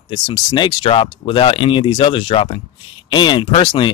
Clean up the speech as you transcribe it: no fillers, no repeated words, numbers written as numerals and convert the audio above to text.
that some snakes dropped without any of these others dropping. And personally,